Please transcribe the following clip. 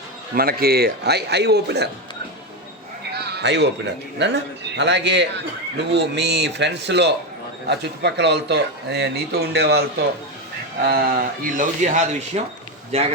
మనకి eye opener, eye opener నాన్న. అలాగే నువ్వు మీ ఫ్రెండ్స్లో, ఆ చుట్టుపక్కల వాళ్ళతో, నీతో ఉండే వాళ్ళతో ఈ లవ్ జిహాద్ విషయం జాగ్రత్త.